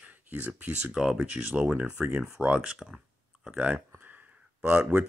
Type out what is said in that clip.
He's a piece of garbage. He's lower than friggin' frog scum. Okay? But with